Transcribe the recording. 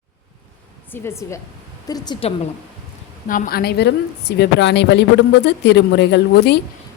சிவ சிவ. திருச்சிற்றம்பலம். நாம் அனைவரும் சிவபிரானை வழிபடும்போது திருமுறைகள் ஓதி.